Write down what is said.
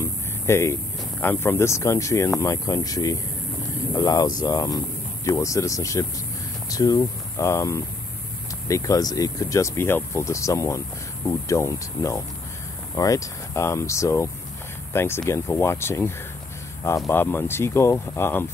Hey, I'm from this country and my country allows dual citizenship too, because it could just be helpful to someone who don't know. All right, so thanks again for watching. Bob Montego.